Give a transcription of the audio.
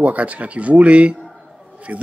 Katika kivuli. Fi.